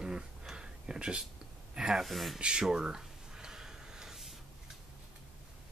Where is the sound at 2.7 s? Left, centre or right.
Centre.